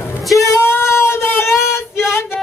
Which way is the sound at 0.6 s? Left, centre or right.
Left.